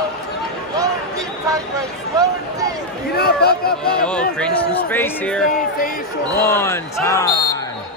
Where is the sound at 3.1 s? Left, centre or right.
Left.